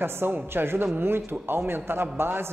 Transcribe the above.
Te ajuda muito a aumentar a base.